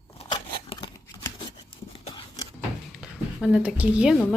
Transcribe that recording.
У мене такі є, але.